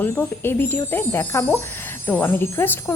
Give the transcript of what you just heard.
বলবো এই ভিডিওতে, দেখাবো। তো আমি রিকোয়েস্ট করব।